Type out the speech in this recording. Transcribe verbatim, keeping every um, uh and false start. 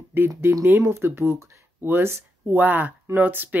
The, the name of the book was Wa, Not Spain.